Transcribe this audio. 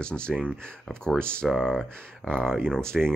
Distancing, of course, staying.